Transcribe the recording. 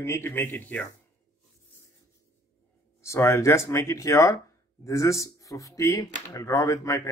You need to make it here. So I'll just make it here. This is 50. I'll draw with my